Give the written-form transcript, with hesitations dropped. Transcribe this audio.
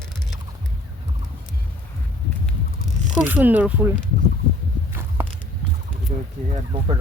খুব সুন্দর ফুল।